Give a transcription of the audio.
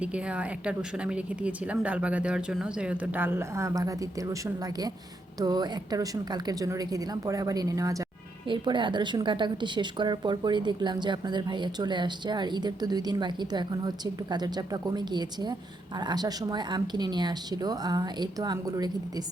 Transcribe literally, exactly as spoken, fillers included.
এদিকে একটা রসুন আমি রেখে দিয়েছিলাম ডাল বাগা দেওয়ার জন্য, যেহেতু ডাল বাগা দিতে রসুন লাগে, তো একটা রসুন কালকের জন্য রেখে দিলাম, পরে আবার এনে নেওয়া যায়। এরপরে আদা রসুন কাটাকুটি শেষ করার পরপরই দেখলাম যে আপনাদের ভাইয়া চলে আসছে। আর ঈদের তো দুই দিন বাকি, তো এখন হচ্ছে একটু কাজের চাপটা কমে গিয়েছে। আর আসার সময় আম কিনে নিয়ে আসছিল, এই তো আমগুলো রেখে দিতেছি।